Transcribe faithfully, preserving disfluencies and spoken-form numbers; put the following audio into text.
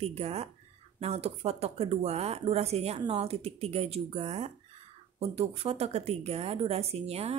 tiga. Nah, untuk foto kedua durasinya nol titik tiga juga. Untuk foto ketiga durasinya